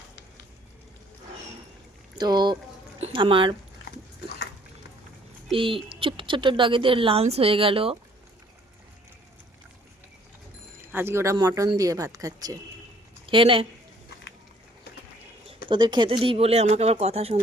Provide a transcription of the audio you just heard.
তো আমার এই ছোট্ট ছোট্ট ডগেদের লাঞ্চ হয়ে গেল। আজকে ওরা মটন দিয়ে ভাত খাচ্ছে। খেয়ে নে, তোদের খেতে দিই বলে আমাকে আবার কথা শোন।